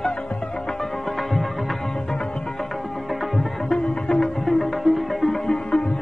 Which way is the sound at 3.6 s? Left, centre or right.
Left.